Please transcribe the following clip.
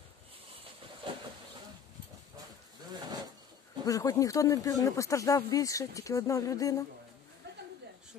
Боже, хоч ніхто не постраждав більше, тільки одна людина.